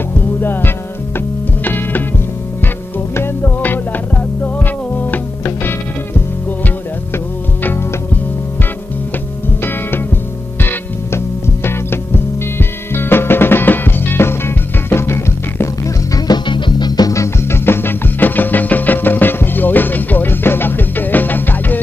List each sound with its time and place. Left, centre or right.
0.4 s music: left
3.6 s music: left
5.4 s music: left
10.6 s music: left
16.3 s music: left
17.1 s music: left
17.6 s music: left